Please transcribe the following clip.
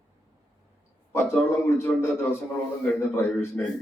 പച്ചവെള്ളം കുടിച്ചുകൊണ്ട് ദിവസങ്ങളോളം കഴിഞ്ഞ ഡ്രൈവേഴ്സിനെ എനിക്ക്.